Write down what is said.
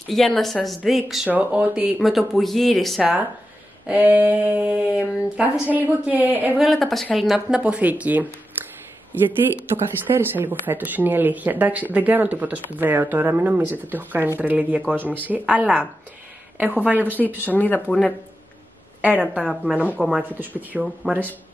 Για να σας δείξω ότι με το που γύρισα, κάθισα λίγο και έβγαλα τα πασχαλινά από την αποθήκη. Γιατί το καθυστέρησα λίγο φέτος, είναι η αλήθεια. Εντάξει, δεν κάνω τίποτα σπουδαίο τώρα, μην νομίζετε ότι έχω κάνει τρελή διακόσμηση. Αλλά έχω βάλει εδώ στη γυψοσανίδα που είναι ένα από τα αγαπημένα μου κομμάτια του σπιτιού. Μ' αρέσει.